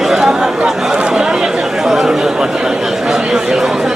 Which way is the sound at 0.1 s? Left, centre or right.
Centre.